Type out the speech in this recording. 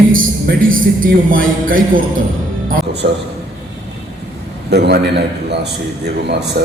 മെഡിസിറ്റിയുമായി കൈകോർത്ത്. Sir, ബഹുമാന്യനായിട്ടുള്ള Shri Jayakumar sir.